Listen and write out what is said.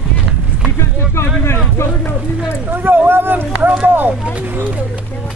Defense, let's go. Be ready. Let's go. Here we go, Evan. Ground ball.